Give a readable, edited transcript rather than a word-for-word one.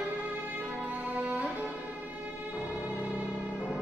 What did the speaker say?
(no speech)